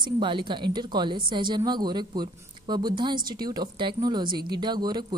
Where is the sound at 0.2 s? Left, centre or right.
Right.